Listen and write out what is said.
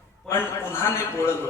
पण उन्हाने पोळलो.